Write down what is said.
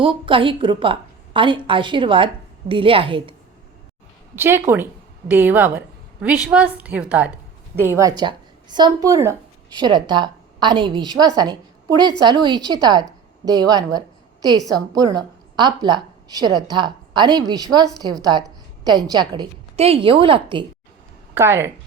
खूप काही कृपा आणि आशीर्वाद दिले आहेत. जे कोणी देवावर विश्वास ठेवतात, देवाच्या संपूर्ण श्रद्धा आणि विश्वासाने पुढे चालू इच्छितात, देवांवर ते संपूर्ण आपला श्रद्धा आणि विश्वास ठेवतात, त्यांच्याकडे ते येऊ लागते. कारण.